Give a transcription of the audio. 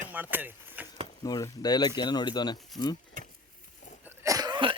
ಮಾಡ್ತೇವೆ. ನೋಡಿ, ಡೈಲಾಗ್ ಏನೋ ನೋಡಿದವನೆ. ಹ್ಞೂ.